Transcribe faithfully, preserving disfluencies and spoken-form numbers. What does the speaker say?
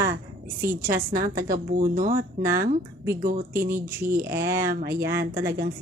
Si Jazz na ang tagabunot ng bigote ni G M. Ayan, talagang si